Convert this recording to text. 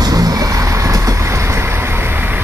(no speech)